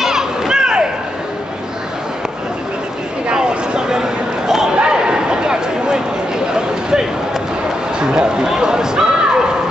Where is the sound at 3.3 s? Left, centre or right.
Centre.